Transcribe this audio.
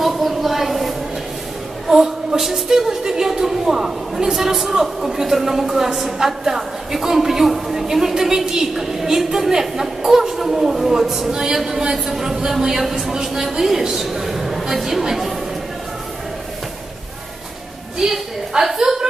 Онлайні. О, пощастило ж 9 А. У них зараз урок в комп'ютерному класі, а там і комп'ютери, і мультимедійка, і інтернет на кожному уроці. Ну, я думаю, цю проблему якось можна і вирішити. Ходімо, діти. Діти, а цю